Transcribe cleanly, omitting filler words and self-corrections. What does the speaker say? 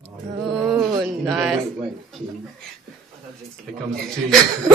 Oh, nice. Wait, wait, cheese. Here comes the cheese.